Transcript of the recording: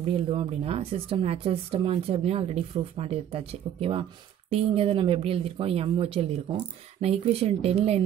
எப்படி எழுதுவோம் அப்படின்னா, சிஸ்டம் நேச்சுரல் சிஸ்டமாக இருந்துச்சு அப்படின்னா ஆல்ரெடி ப்ரூஃப் பண்ணி எடுத்தாச்சு, ஓகேவா? டீங்கிறத நம்ம எப்படி எழுதியிருக்கோம்? எம் வச்சு எழுதியிருக்கோம். நான் ஈக்குவேஷன் 10ல்.